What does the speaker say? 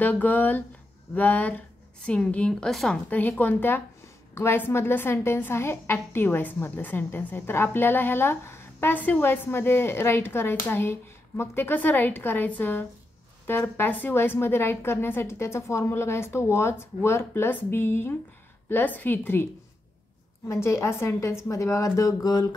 The girl were singing a song. तर हे कोणत्या वॉइसमधलं सेंटेन्स आहे? ॲक्टिव्ह वॉइसमधलं सेंटेन्स आहे. तर आपल्याला ह्याला पॅसिव्ह वॉइसमध्ये राईट करायचं आहे. मग ते कसं राईट करायचं? तर पॅसिव्ह वॉइसमध्ये राईट करण्यासाठी त्याचा फॉर्म्युला काय असतो? Was, were plus being plus V3. म्हणजे या सेंटेन्समध्ये बघा, the girl.